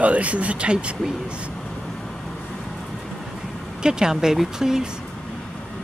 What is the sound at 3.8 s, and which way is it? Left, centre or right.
Speech, centre.